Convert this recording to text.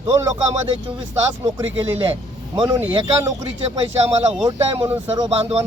दोन लोकांमध्ये 24 तास नोकरी केलेली आहे. म्हणून एका नोकरीचे पैसे आम्हाला ओव्हरटाईम म्हणून सर्व बांधवांना.